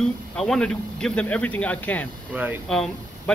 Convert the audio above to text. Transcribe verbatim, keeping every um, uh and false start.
I want to do give them everything I can. Right. Um, but.